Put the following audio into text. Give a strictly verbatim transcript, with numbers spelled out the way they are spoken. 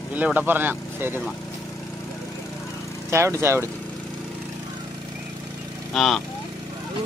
ഇല്ല, ഇവിടെ പറഞ്ഞ. ശരി എന്നാ. ചായ കുടി, ചായ കുടിച്ചു. ആ.